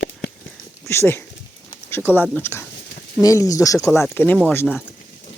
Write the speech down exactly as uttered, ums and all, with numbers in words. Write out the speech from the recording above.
Пішли. Шоколадночка. Не лізь до шоколадки, не можна.